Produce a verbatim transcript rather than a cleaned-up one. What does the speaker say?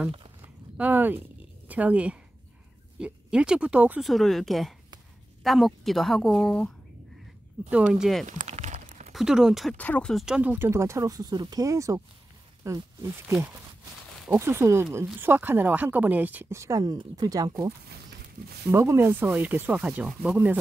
어, 저기 일찍부터 옥수수를 이렇게 따먹기도 하고, 또 이제 부드러운 철, 찰옥수수, 쫀득쫀득한 찰옥수수를 계속 이렇게 옥수수 수확하느라고 한꺼번에 시, 시간 들지 않고 먹으면서 이렇게 수확하죠. 먹으면서.